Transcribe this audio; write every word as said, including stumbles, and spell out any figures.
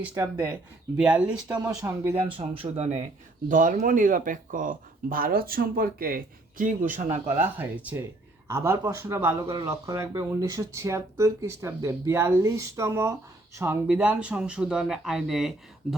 খ্রিস্টাব্দে বিয়াল্লিশতম সংবিধান সংশোধনে ধর্মনিরপেক্ষ ভারত সম্পর্কে কি ঘোষণা করা হয়েছে? আবার প্রশ্নটা ভালো করে লক্ষ্য রাখবে, উনিশশো ছিয়াত্তর খ্রিস্টাব্দে বিয়াল্লিশতম সংবিধান সংশোধন আইনে।